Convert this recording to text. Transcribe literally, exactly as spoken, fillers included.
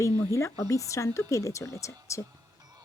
ওই মহিলা অবিশ্রান্ত কেঁদে চলে যাচ্ছে।